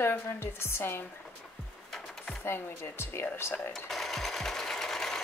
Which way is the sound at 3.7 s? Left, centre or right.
Centre.